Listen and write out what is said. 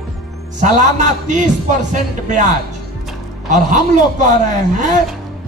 सालाना 30% ब्याज। और हम लोग कह रहे हैं।